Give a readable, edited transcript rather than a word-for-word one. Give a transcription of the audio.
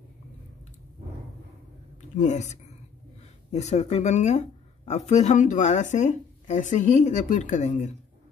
ये ऐसे ये सर्कल बन गया। अब फिर हम दोबारा से ऐसे ही रिपीट करेंगे।